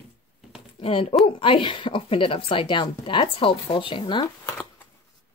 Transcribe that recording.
And, oh, I opened it upside down. That's helpful, Shanna.